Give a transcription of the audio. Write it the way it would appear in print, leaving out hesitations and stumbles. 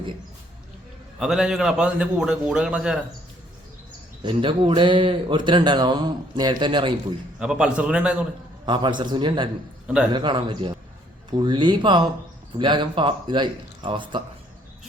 അതല്ല ഞാൻ ചോദിക്കണം, അപ്പൊ നിന്റെ കൂടെ കൂടെ കണച്ചാരാ? എന്റെ കൂടെ ഒരുത്തനുണ്ടായിരുന്നു, അവൻ നേരത്തെ തന്നെ ഇറങ്ങിപ്പോയി. അപ്പൊ പൾസർ സുനി ഉണ്ടായിരുന്നു? ആ, പൾസർ സുനി ഉണ്ടായിരുന്നു. ഉണ്ടായിരുന്നു. പുള്ളിനെ കാണാൻ പറ്റിയ പുള്ളി പാവം, പുള്ളി ആകെ ഇതായി അവസ്ഥ.